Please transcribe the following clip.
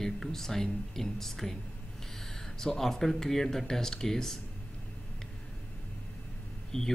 To sign in screen. So after create the test case, you